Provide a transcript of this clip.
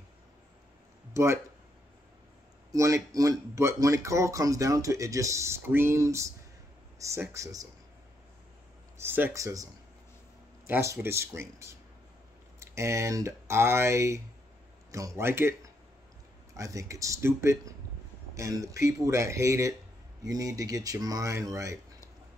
But when it all comes down to it, it just screams sexism. Sexism. That's what it screams. And I don't like it. I think it's stupid. And the people that hate it, you need to get your mind right.